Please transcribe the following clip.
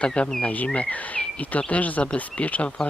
Zostawiamy na zimę i to też zabezpiecza.